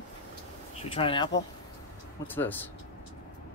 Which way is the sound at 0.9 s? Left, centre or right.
Centre.